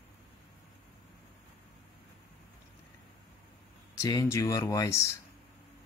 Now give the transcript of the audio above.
Change your voice.